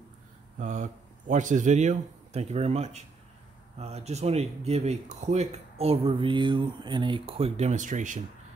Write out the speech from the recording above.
Watch this video. Thank you very much. Just want to give a quick overview and a quick demonstration.